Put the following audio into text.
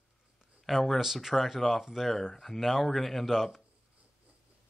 And we're going to subtract it off there. And now we're going to end up